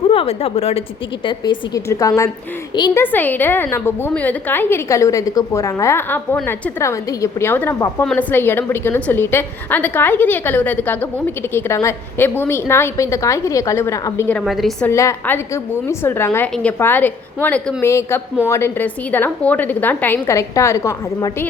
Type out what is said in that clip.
அபூர்வா வந்து அவரோட சித்திக்கிட்ட பேசிக்கிட்டு இருக்காங்க. இந்த சைடு நம்ம பூமி வந்து காய்கறி கழுவுறதுக்கு போகிறாங்க. அப்போது நட்சத்திரா வந்து எப்படியாவது நம்ம அப்பா மனசில் இடம் பிடிக்கணும்னு சொல்லிட்டு அந்த காய்கறியை கழுவுறதுக்காக பூமி கிட்ட கேட்குறாங்க. ஏ பூமி, நான் இப்போ இந்த காய்கறியை கழுவுறேன் அப்படிங்கிற மாதிரி சொல்ல, அதுக்கு பூமி சொல்கிறாங்க, இங்கே பாரு, உனக்கு makeup, modern dress இதெல்லாம் போடுறதுக்கு தான் டைம் கரெக்டாக இருக்கும். அது மட்டும்.